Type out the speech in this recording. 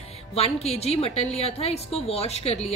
1 kg mutton लिया था, इसको वॉश कर लिया।